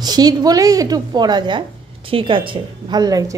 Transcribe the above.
শীত বলেই একটু পরা যায়, ঠিক আছে, ভাল লাগছে।